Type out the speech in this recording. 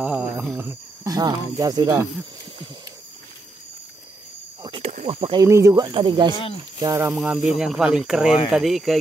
Nah, hajar sudah. Oh, kita kuah pakai ini juga tadi guys. Cara mengambil yang paling keren tadi kayak.